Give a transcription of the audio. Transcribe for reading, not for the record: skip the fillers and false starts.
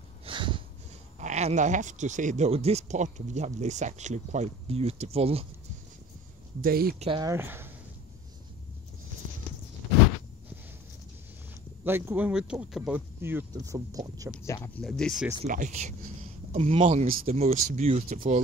And I have to say though, this part of Gävle is actually quite beautiful. Daycare. Like when we talk about beautiful parts of Gävle, this is like amongst the most beautiful.